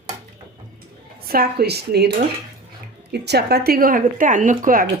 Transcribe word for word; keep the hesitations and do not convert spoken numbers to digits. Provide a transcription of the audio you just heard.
ಸಾಕು ಇಷ್ಟು ನೀರು. ಇದು ಚಪಾತಿಗೂ ಆಗುತ್ತೆ, ಅನ್ನಕ್ಕೂ ಆಗುತ್ತೆ.